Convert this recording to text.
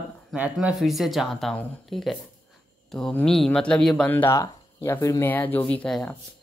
मैं तुम्हें फिर से चाहता हूँ, ठीक है। तो मी मतलब ये बंदा या फिर मैं, जो भी कहे आप।